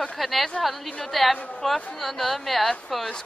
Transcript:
På koordinatorholdet lige nu, det er, at vi prøver at finde ud af noget med at få.